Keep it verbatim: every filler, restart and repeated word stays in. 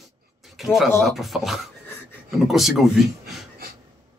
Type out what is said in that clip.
Tem que atrasar pra falar. Eu não consigo ouvir.